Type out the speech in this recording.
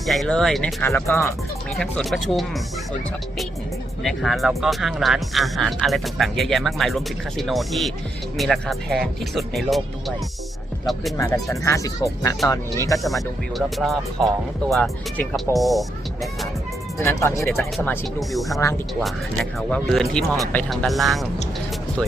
ใหญ่เลยนะคะ แล้วก็มีทั้งศูนย์ประชุม ศูนย์ช้อปปิ้งนะคะแล้วก็ห้างร้านอาหารอะไรต่างๆ เยอะแยะมากมายรวมถึงคาสิโนที่มีราคาแพงที่สุดในโลกด้วย เราขึ้นมากันชั้น 56 ณ ตอนนี้ก็จะมาดูวิวรอบๆ ของตัวสิงคโปร์นะคะฉะนั้นตอนนี้เดี๋ยวจะให้สมาชิกดูวิวข้างล่างดีกว่านะคะ ว่าวิวที่มองออกไปทางด้านล่าง สวย